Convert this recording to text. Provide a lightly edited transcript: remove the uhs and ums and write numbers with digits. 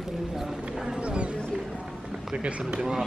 Perché se mettiamo la